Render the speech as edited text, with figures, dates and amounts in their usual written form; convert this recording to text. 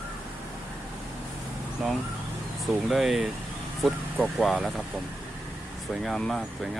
น้อง สูงได้ฟุตกว่าๆแล้วครับผม สวยงามมากสวยงาม